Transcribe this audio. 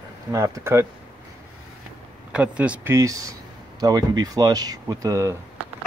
I'm gonna have to cut this piece that way it can be flush with the